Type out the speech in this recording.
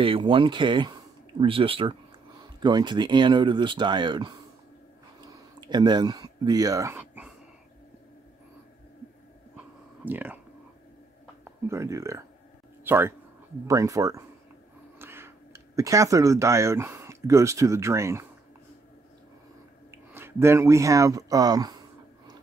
A 1K resistor going to the anode of this diode, and then the, yeah, what did I do there? Sorry, brain fart. The cathode of the diode goes to the drain. Then we have